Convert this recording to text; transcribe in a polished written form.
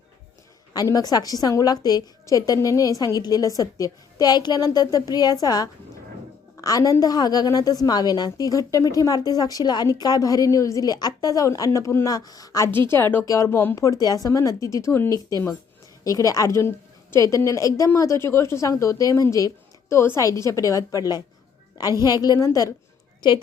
आणि मग साक्षी सांगू लागते चैतन्याने सांगितलेलं सत्य. ते ऐकल्यानंतर तर प्रियाचा आनंद हा गगनातच मावेना. ती घट्ट मिठी मारते साक्षीला आणि काय भारी न्यूज दिली, आत्ता जाऊन अन्नपूर्णा आजीच्या डोक्यावर बॉम्ब फोडते असं म्हणत ती तिथून निघते. मग इकडे अर्जुन चैतन्याला एकदम महत्त्वाची गोष्ट सांगतो, ते म्हणजे तो सायलीच्या प्रेमात पडलाय. आणि हे ऐकल्यानंतर चैतन्य.